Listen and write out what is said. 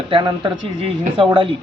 त्यानंतरची जी हिंसा उडाली.